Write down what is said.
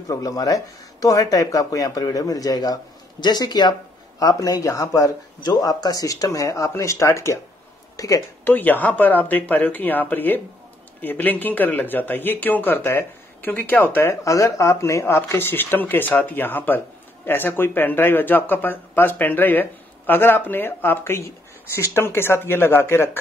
Problem आ रहा है, तो हर टाइप का आपको यहाँ पर वीडियो मिल जाएगा। जैसे कि आपने यहाँ पर जो आपका सिस्टम है आपने स्टार्ट किया, ठीक है, तो यहाँ पर आप देख पा रहे हो कि यहाँ पर ये ब्लिंकिंग करने लग जाता है। ये क्यों करता है? क्योंकि क्या होता है, अगर आपने आपके सिस्टम के साथ यहाँ पर ऐसा कोई पेन ड्राइव है, जो आपका पास पेन ड्राइव है, अगर आपने आपके सिस्टम के साथ ये लगा के रखा।